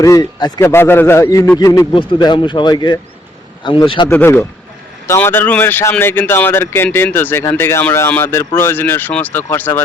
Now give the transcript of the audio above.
আজকে বাজারে যা ইউনিক ইউনিক বস্তু দেখামু সবাইকে, আমাদের সাথে থাকো। তো আমাদের রুমের সামনে কিন্তু আমাদের ক্যান্টিন, তো সেখান থেকে আমরা আমাদের প্রয়োজনীয় সমস্ত খরচাপাতি।